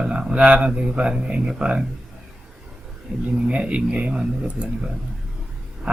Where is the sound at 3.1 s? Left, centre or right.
Right.